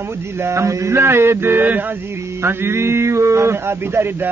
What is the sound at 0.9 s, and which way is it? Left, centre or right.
A man's voice, right.